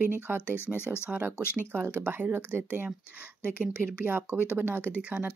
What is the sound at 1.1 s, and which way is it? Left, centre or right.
Speech, centre.